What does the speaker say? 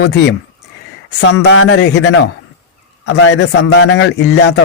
ബോധിയും സന്താനരഹിതനോ, അതായത് സന്താനങ്ങൾ ഇല്ലാത്ത.